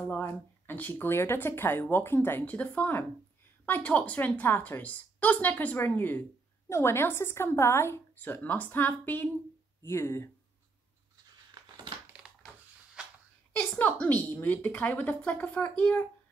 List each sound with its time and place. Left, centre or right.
0.2 s speech: left
9.8 s speech: left
13.6 s speech: centre